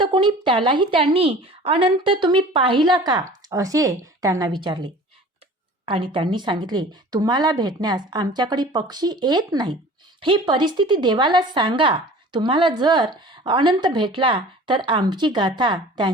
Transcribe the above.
कोणी त्यालाही त्यांनी अनंत तुम्ही पाहिला का असे त्यांना विचारले आणि त्यांनी सांगितले, तुम्हाला भेटण्यास आमच्याकडे पक्षी येत नाही. ही परिस्थिती देवाला सांगा. तुम्हाला जर अनंत भेटला तर आमची गाथा.